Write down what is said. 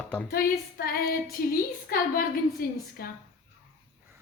Tam. To jest chilijska albo argentyńska.